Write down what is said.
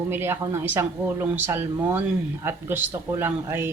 Bumili ako ng isang ulong salmon at gusto ko lang ay